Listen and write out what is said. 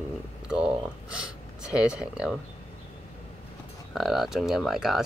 個車程咁，係啦，仲印埋價。